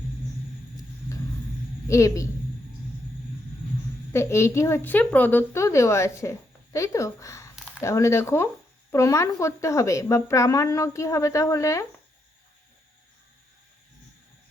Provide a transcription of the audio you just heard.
AB। তো এইটি হচ্ছে প্রদত্ত দেওয়া আছে, তাই তো? তাহলে দেখো, প্রমাণ করতে হবে বা প্রামাণ্য কি হবে তাহলে?